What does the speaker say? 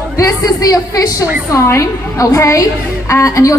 This is the official sign, okay? And you'll